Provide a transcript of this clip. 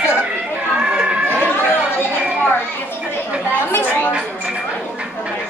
Hard. You have to put it in the bag.